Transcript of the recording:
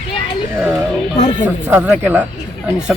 साजरा केला आणि.